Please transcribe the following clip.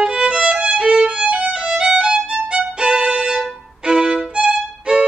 (no speech)